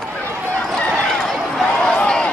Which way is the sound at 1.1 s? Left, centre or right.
Centre.